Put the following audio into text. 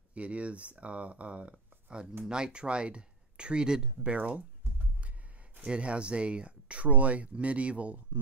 It is a nitride treated barrel. It has a Troy medieval